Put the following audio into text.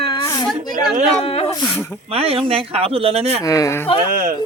ไม่น้องแดงขาวสุดแล้วนะเนี่ย เออ เออ